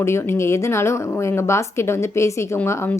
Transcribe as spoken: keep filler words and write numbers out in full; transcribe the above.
முடியும். நீங்கள் எதுனாலும் எங்கள் பாஸ் கிட்ட வந்து பேசிக்கோங்க அப்படின்னு.